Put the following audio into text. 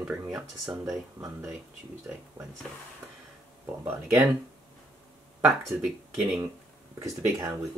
Bring me up to Sunday, Monday, Tuesday, Wednesday. Bottom button again. Back to the beginning, because the big hand wiggle.